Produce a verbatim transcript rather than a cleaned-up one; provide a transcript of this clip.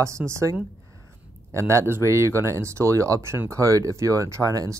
Licensing, and that is where you're gonna install your option code if you're trying to install.